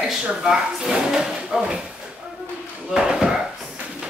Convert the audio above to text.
Extra box in here. Oh, little box.